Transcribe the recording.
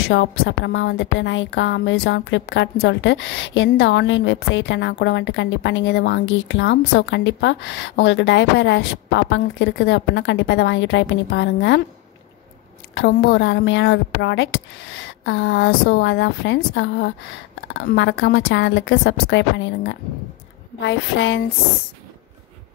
Shops, அப்புறமா வந்துட்டு Nykaa, Amazon, ஃப்ளிப்கார்ட்னு சொல்லிட்டு எந்த ஆன்லைன் வெப்சைட்லனா கூட வந்துட்டு கண்டிப்பாக நீங்கள் இதை வாங்கிக்கலாம். ஸோ கண்டிப்பாக உங்களுக்கு டயப்பர் ரேஷ் பாப்பாங்களுக்கு இருக்குது அப்படின்னா கண்டிப்பாக இதை வாங்கி ட்ரை பண்ணி பாருங்கள். ரொம்ப ஒரு அருமையான ஒரு ப்ராடக்ட். ஸோ அதான் ஃப்ரெண்ட்ஸ், மறக்காமல் சேனலுக்கு சப்ஸ்கிரைப் பண்ணிடுங்க. Bye friends.